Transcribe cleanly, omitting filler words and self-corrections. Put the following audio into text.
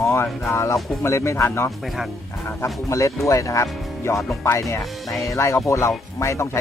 เราคลุกเมล็ดไม่ทันเนาะ ไม่ทัน ถ้าคลุกเมล็ดด้วยนะครับ หยอดลงไปเนี่ยในไร่ข้าวโพดเราไม่ต้องใช้